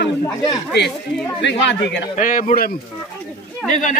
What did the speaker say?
ए बुढ़े।